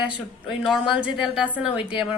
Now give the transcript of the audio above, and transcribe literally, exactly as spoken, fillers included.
ওই নর্মাল যে তেলটা আছে না, ওইটাই আমার।